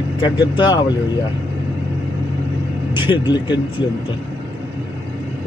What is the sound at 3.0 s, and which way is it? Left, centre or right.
Speech, left.